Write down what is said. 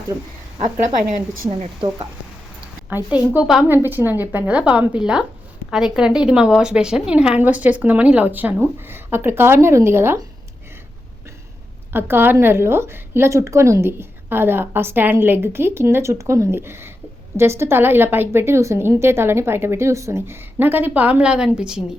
అక్కడ పైన కనిపించింది అన్నట్టు తోక. అయితే ఇంకో పాము కనిపించింది అని చెప్పాను కదా, పాము పిల్ల. అది ఎక్కడంటే ఇది మా వాష్ బేసిన్. నేను హ్యాండ్ వాష్ చేసుకుందామని ఇలా వచ్చాను. అక్కడ కార్నర్ ఉంది కదా, ఆ కార్నర్లో ఇలా చుట్టుకొని ఉంది. అది ఆ స్టాండ్ లెగ్కి కింద చుట్టుకొని ఉంది. జస్ట్ తల ఇలా పైకి పెట్టి చూస్తుంది, ఇంతే తలని బయట పెట్టి చూస్తుంది. నాకు అది పాము లాగా అనిపించింది.